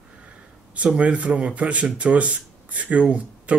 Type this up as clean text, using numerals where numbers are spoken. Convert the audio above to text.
Some men from a pitch and toss school.